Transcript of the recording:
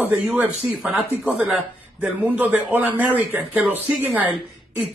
De UFC, fanáticos del mundo de All American, que lo siguen a él. Y